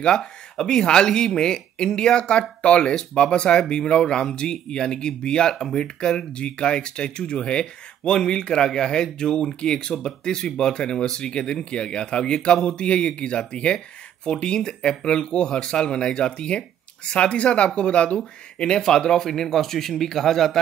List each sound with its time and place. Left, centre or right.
0.0 s speech: centre
18.8 s speech: centre